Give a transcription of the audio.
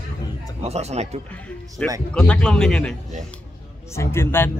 Mosok snack duk. Snack. Kontak lom ning ngene. Ya. Sing dinten.